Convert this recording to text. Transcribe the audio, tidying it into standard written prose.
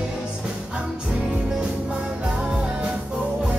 I'm dreaming my life away.